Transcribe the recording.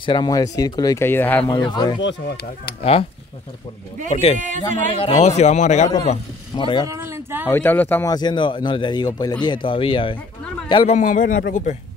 Hiciéramos el círculo y que ahí dejáramos el buffet. ¿Ah? ¿Por qué? No, si vamos a regar, papá. Vamos a regar. Ahorita lo estamos haciendo. No les digo, pues les dije todavía, ve. Ya lo vamos a ver, no se preocupe.